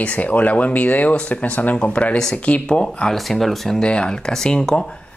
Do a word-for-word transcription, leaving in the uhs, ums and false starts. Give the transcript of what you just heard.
Dice: hola, buen video, estoy pensando en comprar ese equipo, haciendo alusión de al K cinco.